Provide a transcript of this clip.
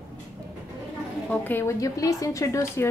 Okay, would you please introduce